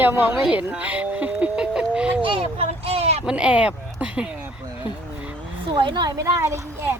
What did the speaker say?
มองไม่เห็น มันแอบค่ะมันแอบ มันแอบ แอบเหรอ สวยหน่อยไม่ได้เลยอีแอบ